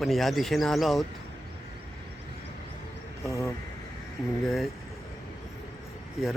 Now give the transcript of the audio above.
पण या दिशेने आलो आहोत, म्हणजे.